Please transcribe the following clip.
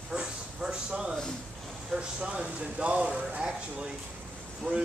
Her sons and daughter actually through.